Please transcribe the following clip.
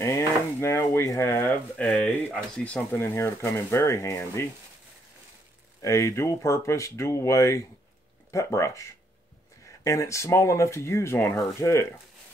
And now we have I see something in here to come in very handy, a dual purpose, dual way pet brush. And it's small enough to use on her too.